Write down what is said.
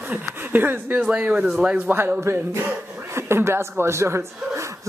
He was laying with his legs wide open in basketball shorts.